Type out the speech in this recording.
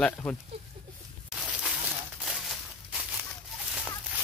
ແຫຼະພຸ້ນ.